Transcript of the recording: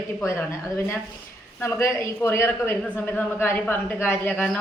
പറ്റിപ്പോയതാണ്. അത് പിന്നെ നമുക്ക് ഈ കൊറിയറൊക്കെ വരുന്ന സമയത്ത് നമുക്ക് ആരും പറഞ്ഞിട്ട് കാര്യമില്ല. കാരണം.